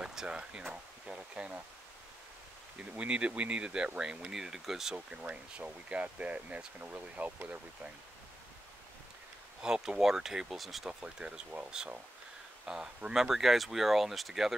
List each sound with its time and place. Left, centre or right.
0.0 s speech: centre
2.8 s speech: centre
4.9 s speech: right
9.6 s speech: centre
10.9 s speech: centre
12.6 s speech: centre